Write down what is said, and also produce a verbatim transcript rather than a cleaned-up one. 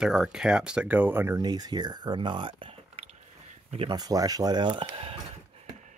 there are caps that go underneath here or not. Let me get my flashlight out.